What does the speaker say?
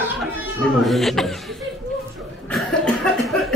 Three more rim shots.